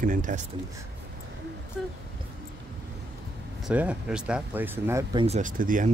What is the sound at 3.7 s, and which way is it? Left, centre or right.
Speech, centre.